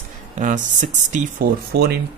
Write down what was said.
64, 4 into